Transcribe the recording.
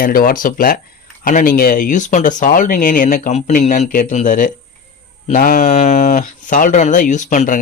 என்னுடைய வாட்ஸ்அப்பில். ஆனால் நீங்கள் யூஸ் பண்ணுற சால்ட்ரிங் அயன் என்ன கம்பெனிங்கண்ணான்னு கேட்டிருந்தாரு. நான் சால்ட்ரான் தான் யூஸ் பண்ணுறேங்க.